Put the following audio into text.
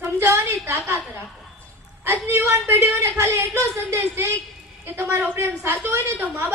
સમજાવવાની તાકાત રાખો. આજની યુવાન પેઢીઓને ખાલી એટલો સંદેશ છે કે તમારો પ્રેમ સાચો હોય ને તો મા.